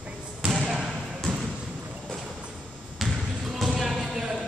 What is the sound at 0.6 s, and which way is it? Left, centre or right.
Basketball bounce, centre.